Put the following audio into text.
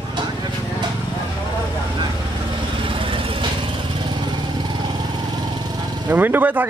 মিন্টু ভাই থাকে।